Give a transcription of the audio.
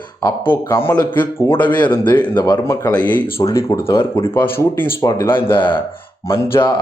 அப்போது கமலுக்கு கூடவே இருந்து இந்த வர்மக்கலையை சொல்லி கொடுத்தவர். குறிப்பாக ஷூட்டிங் ஸ்பாட்டிலாம் இந்த மஞ்சா